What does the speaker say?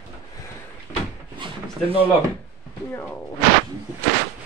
Still no luck? No.